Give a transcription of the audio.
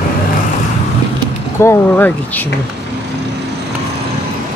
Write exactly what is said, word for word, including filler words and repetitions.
Ko u Legićima.